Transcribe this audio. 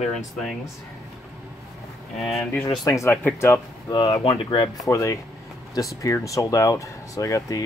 Clearance things. And these are just things that I picked up. I wanted to grab before they disappeared and sold out. So I got the